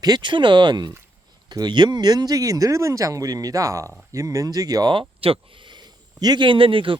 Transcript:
배추는 그 엽면적이 넓은 작물입니다. 엽면적이요. 즉 여기에 있는 그